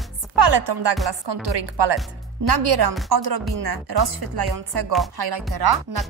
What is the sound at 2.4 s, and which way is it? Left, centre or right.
Music, right.